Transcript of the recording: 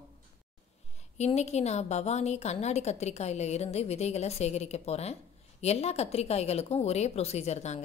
இன்றைக்கி நான் பவானி கண்ணாடி கத்திரிக்காயில் இருந்து விதைகளை சேகரிக்க போகிறேன். எல்லா கத்திரிக்காய்களுக்கும் ஒரே ப்ரொசீஜர் தாங்க.